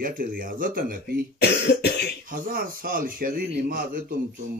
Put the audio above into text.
یٹے ریاضتن اپی 1000 سال شری نماز ایتم څُم۔